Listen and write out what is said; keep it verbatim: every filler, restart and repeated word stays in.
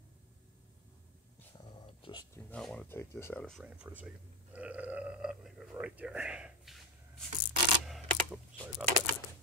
Uh, just do not want to take this out of frame for a second. Uh, leave it right there. Oops, sorry about that.